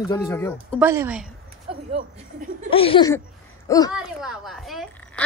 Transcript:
जलिसक्यो। उबाले भयो। अरे वाह वाह ए।